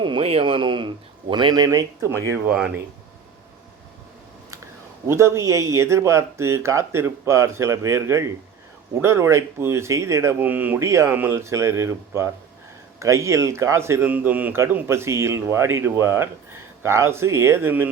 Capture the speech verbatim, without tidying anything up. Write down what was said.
உமையவனும் உனை நினைத்து மகிழ்வானே. உதவியை எதிர்பார்த்து காத்திருப்பார் சில பேர்கள். உடல் உழைப்பு செய்திடவும் முடியாமல் சிலர் இருப்பார். கையில் காசிருந்தும் கடும் பசியில் வாடிடுவார். காசு ஏதுமின்.